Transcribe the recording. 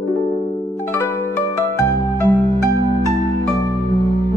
(no speech)